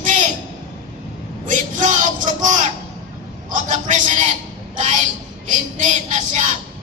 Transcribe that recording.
Withdraw of support of the President dahil hindi na siya.